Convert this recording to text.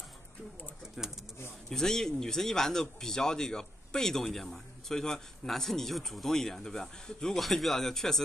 对，女生一般都比较这个被动一点嘛，所以说男生你就主动一点，对不对？如果遇到这确实。